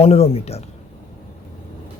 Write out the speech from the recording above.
15 metre.